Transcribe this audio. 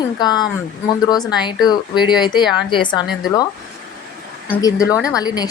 ఇంకా ముందు రోజు నైట్ వీడియో అయితే యాడ్ చేశాను ఇందులో. ఇంక ఇందులోనే మళ్ళీ నెక్స్ట్.